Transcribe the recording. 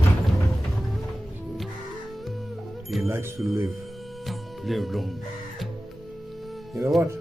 He likes to live. Live long. You know what?